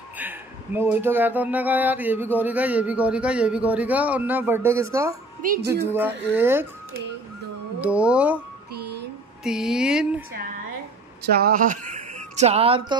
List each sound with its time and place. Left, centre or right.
0.2 s speech: centre
5.4 s speech: right
5.9 s speech: centre
7.8 s speech: centre
9.4 s speech: centre
11.2 s speech: right